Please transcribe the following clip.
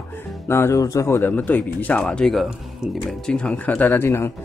那就最后咱们对比一下吧，这个你们经常看，大家经常。